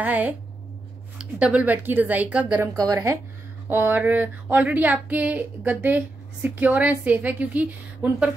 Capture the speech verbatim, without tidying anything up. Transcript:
है double bed की रजाई का गर्म कवर है और ऑलरेडी आपके गद्दे सिक्योर हैं, सेफ है, क्योंकि उन पर।